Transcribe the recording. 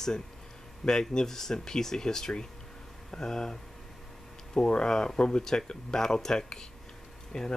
Magnificent piece of history for Robotech Battletech. And